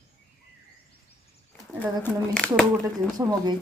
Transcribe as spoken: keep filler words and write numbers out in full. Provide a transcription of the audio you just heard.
ଏଇଟା ଦେଖନ୍ତୁ, ମିଶୋରୁ ଗୋଟେ ଜିନିଷ ମଗେଇଛି।